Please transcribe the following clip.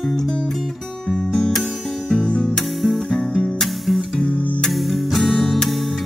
(no speech)